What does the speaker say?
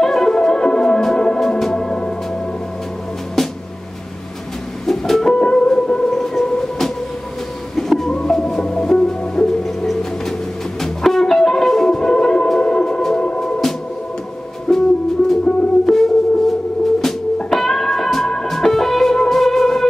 (no speech)